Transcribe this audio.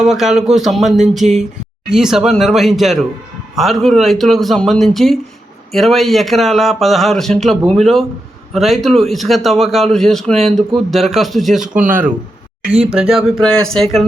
తవ్వకాలకు సంబంధించి ఈ సభ నిర్వహించారు. ఆరుగురు రైతులకు సంబంధించి 20 ఎకరాల 16 సెంట్ల భూమిలో రైతులు ఇసుక తవ్వకాలు చేసుకునేందుకు దరఖాస్తు చేసుకున్నారు. ఈ ప్రజాభిప్రాయ సేకరణ.